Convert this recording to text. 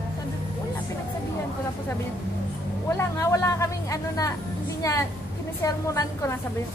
Sabi ko, wala, pinagsabihan ko na po. Sabi niya, wala nga, wala kaming ano na, hindi niya, kinisermonan ko na. Sabi niya,